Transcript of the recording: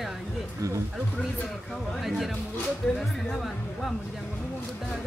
Yanjye ari ukumwizirikaho, agera mu rugo tugasa nk'abantu wa muryango n'ubundi udahagaze.